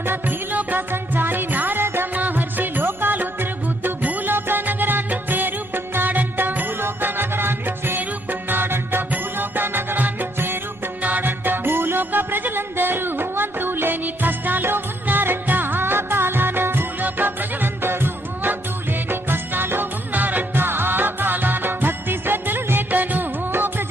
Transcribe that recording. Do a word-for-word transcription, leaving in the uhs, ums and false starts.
త్రిలోక సంచారి నారద మహర్షి లోకాలు తిరుగుతూ భూలోక నగరాన్ని చేరుకున్నాడంట. భూలోక నగరాన్ని చేరుకున్నాడంట. భూలోక నగరాన్ని చేరుకున్నాడంట. భూలోక ప్రజలందరూ అంతులేని కష్టాల్లో ఉన్నారంట ఆ కాలాన. భూలోక ప్రజలందరూ అంతులేని కష్టాల్లో ఉన్నారంట ఆ కాలాన. భక్తి శ్రద్ధలు లేకను.